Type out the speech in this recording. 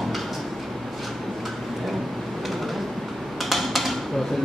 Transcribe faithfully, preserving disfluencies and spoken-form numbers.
(no speech)